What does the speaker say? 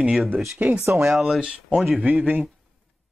Unidas. Quem são elas? Onde vivem?